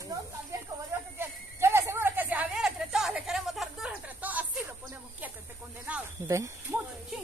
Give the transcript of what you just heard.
No, también como Dios te tiene. Yo le aseguro que si a Javier entre todas le queremos dar duro, entre todas así lo ponemos quieto, este condenado. ¿Ve? Mucho.